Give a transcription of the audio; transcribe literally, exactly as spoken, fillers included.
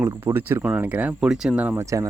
உங்களுக்கு பிடிச்சிருக்கும்னு நினைக்கிறேன். பிடிச்சிருந்தா நம்ம சேனல்.